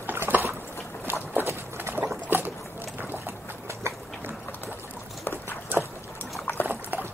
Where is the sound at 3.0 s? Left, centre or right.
Right.